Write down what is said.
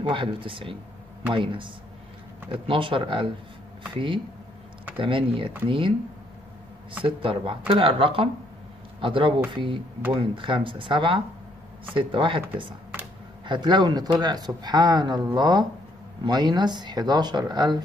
91 minus 12,000 في 8264. طلع الرقم، أضربه في 0.57619، هتلاقوا إن طلع سبحان الله minus 11,000.